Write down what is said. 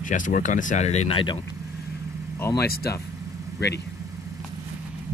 She has to work on a Saturday and I don't. All my stuff ready.